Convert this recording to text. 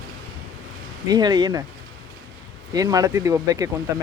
ನೀ ಹೇಳಿ, ಏನು ಮಾಡತ್ತಿದ್ದಿ ಒಬ್ಬಕ್ಕೆ ಕುಂತ?